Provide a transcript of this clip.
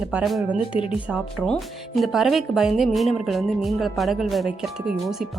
இந்த பறவைகள் வந்து திருடி சாப்பிட்ரும். இந்த பறவைக்கு பயந்தே மீனவர்கள் வந்து மீன்களை படகுகள் வைக்கிறதுக்கு யோசிப்பாங்க.